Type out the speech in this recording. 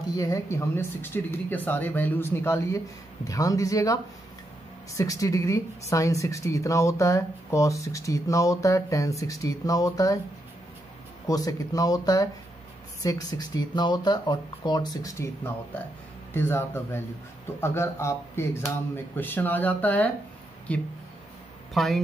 ये है कि हमने 60 डिग्री के सारे वैल्यूज निकाल लिए। ध्यान दीजिएगा, 60 डिग्री साइन 60 इतना होता है, कॉस 60 इतना होता है, टेन 60 इतना होता है, कोसेक इतना होता है, सेक 60 इतना होता है और कॉट 60 इतना होता है। These are the value. तो अगर आपके एग्जाम में क्वेश्चन आ जाता है कि फाइंड।